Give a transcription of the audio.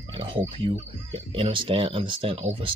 And I hope you can understand over.